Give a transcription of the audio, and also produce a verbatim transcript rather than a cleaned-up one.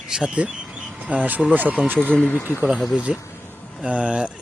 সাথে ষোলো শতাংশ জমি বিক্রি করা হবে যে। আহ,